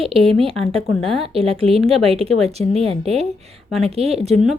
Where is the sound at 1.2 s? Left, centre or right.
Right.